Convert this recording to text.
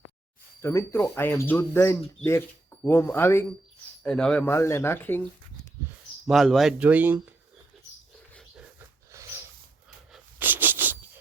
તો મિત્રો, આઈ એમ દૂધ દઈને બેક હોમ આવિંગ અને હવે માલને નાખીંગ, માલ વાઇટ જોઈંગ.